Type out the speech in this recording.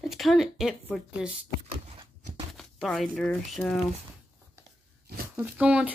That's kind of it for this binder, so let's go on.